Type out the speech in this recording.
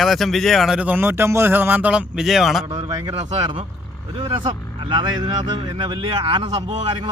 ഏകദേശം വിജയമാണ്, ഒരു 99% വിജയമാണ്. ഒരു ഭയങ്കര രസമായിരുന്നു, ഒരു രസം. അല്ലാതെ ഇതിനകത്ത് എന്നെ വലിയ ആന സംഭവ കാര്യങ്ങളൊന്നും.